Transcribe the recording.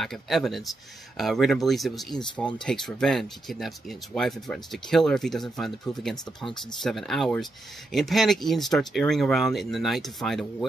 Lack of evidence. Riddum believes it was Ian's fault and takes revenge. He kidnaps Ian's wife and threatens to kill her if he doesn't find the proof against the punks in 7 hours. In panic, Ian starts earring around in the night to find a